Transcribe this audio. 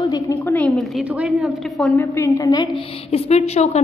देखने को नहीं मिलती। तो गाइस मैं अपने फ़ोन में अपनी internet speed show करना।